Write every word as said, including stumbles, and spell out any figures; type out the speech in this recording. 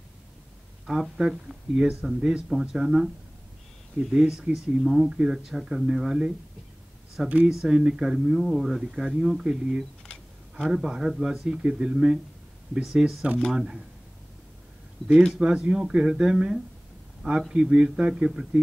आप तक यह संदेश पहुंचाना कि देश की सीमाओं की रक्षा करने वाले सभी सैन्य कर्मियों और अधिकारियों के लिए हर भारतवासी के दिल में विशेष सम्मान है। देशवासियों के हृदय में आपकी वीरता के प्रति।